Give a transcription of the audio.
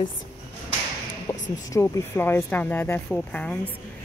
I've got some strawberry flyers down there, they're £4.